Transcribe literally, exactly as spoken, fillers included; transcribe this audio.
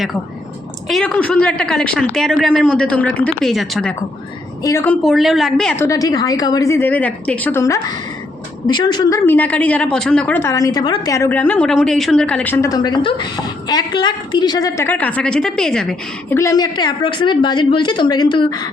দেখো, এইরকম সুন্দর একটা কালেকশান তেরো গ্রামের মধ্যে তোমরা কিন্তু পেয়ে যাচ্ছ। দেখো, এইরকম পরলেও লাগবে, এতটা ঠিক হাই কাভারেজই দেবে। দেখ- দেখছো তোমরা, ভীষণ সুন্দর। মিনাকারি যারা পছন্দ করো তারা নিতে পারো। তেরো গ্রামে মোটামুটি এই সুন্দর কালেকশানটা তোমরা কিন্তু এক লাখ তিরিশ হাজার টাকার কাছাকাছিতে পেয়ে যাবে। এগুলো আমি একটা অ্যাপ্রক্সিমেট বাজেট বলছি, তোমরা কিন্তু।